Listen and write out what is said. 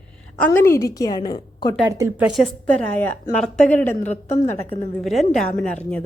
അങ്ങനെ ഇരിക്കെയാണ് കൊട്ടാരത്തിൽ പ്രശസ്തരായ നർത്തകരുടെ നൃത്തം നടക്കുന്ന വിവരം രാമൻ അറിഞ്ഞത്.